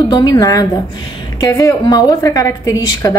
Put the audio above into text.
Dominada. Quer ver uma outra característica da